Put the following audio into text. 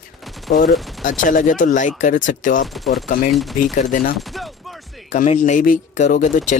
और अच्छा लगे तो लाइक कर सकते हो आप, और कमेंट भी कर देना। कमेंट नहीं भी करोगे तो चल।